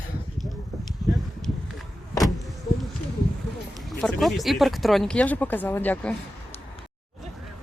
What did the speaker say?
Фаркоп і парктроніки. Я вже показала, дякую.